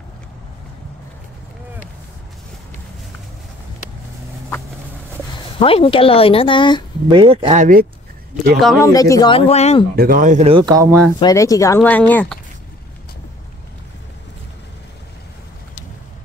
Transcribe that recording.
Hỏi không trả lời nữa ta. Biết ai biết. Chị còn không để chị gọi anh Quang. Được rồi, được con mà. Vậy để chị gọi anh Quang nha.